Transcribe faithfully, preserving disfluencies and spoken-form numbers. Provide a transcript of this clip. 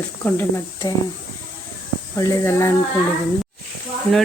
ಇಸ್ಕೊಂಡ್ರೆ ಮತ್ತೆ ಒಳ್ಳೇದಲ್ಲ ಅಂದ್ಕೊಂಡಿದ್ದೀನಿ. ನೋಡಿ.